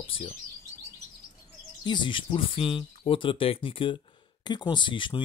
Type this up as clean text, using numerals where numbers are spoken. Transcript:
Existe, por fim, outra técnica que consiste no